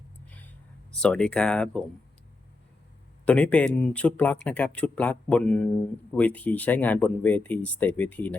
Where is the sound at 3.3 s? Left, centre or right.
Centre.